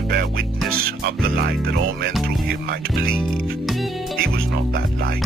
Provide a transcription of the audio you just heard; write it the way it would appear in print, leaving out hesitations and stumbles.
Bear witness of the light, that all men through him might believe. He was not that light.